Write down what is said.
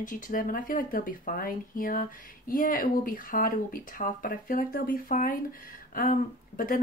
To them, and I feel like they'll be fine here. Yeah, it will be hard, it will be tough, but I feel like they'll be fine. But then